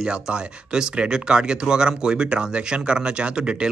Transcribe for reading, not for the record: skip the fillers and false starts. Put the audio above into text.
जाता है। तो इस क्रेडिट कार्ड के थ्रू अगर हम कोई भी ट्रांजैक्शन करना चाहें तो डिटेल।